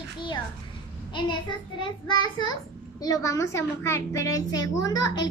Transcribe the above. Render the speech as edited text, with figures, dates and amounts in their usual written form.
Tío, en esos tres vasos lo vamos a mojar, pero el segundo, el